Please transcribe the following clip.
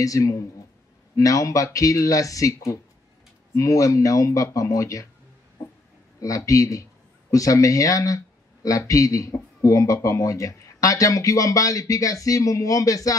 Mwenyezi Mungu. Naomba kila siku muwe mnaomba pamoja. La pili, kusameheana. La pili, kuomba pamoja. Hata mkiwa mbali, piga simu muombe sana.